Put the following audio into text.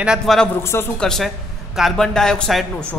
એના દ્વારા વૃક્ષો શું કરશે? કાર્બન ડાયોક્સાઇડનું